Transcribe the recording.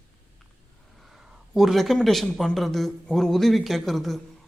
ஒரு ரெக்கமெண்டேஷன் பண்ணுறது, ஒரு உதவி கேட்குறது.